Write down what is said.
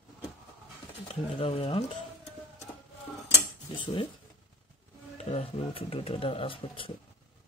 Turn the other way around this way, so that we'll be able to do the other aspect too.